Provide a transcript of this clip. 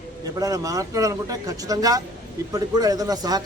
ఎప్పుడైనా మాట్లాడాలనుకుంటే ఖచ్చితంగా ఇప్పటికి కూడా ఏదైనా సహకారం.